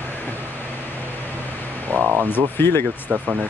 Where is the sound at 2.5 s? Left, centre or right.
Left.